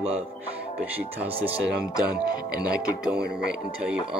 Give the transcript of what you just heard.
Love. But she tossed it, said I'm done, and I could go and rant and tell you.